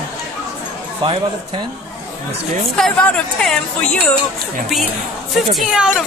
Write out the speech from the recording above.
5 out of 10 on the scale? 5 out of 10 for you would be 15 out of